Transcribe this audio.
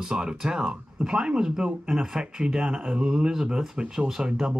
Side of town. The plane was built in a factory down at Elizabeth, which also doubled.